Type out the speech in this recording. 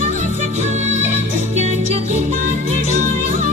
सखा, त्याच्या कृतार्थ डोळ्या.